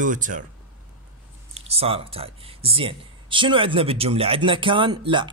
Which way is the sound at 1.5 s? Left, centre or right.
Centre.